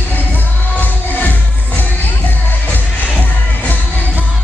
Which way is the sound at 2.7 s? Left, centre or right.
Left.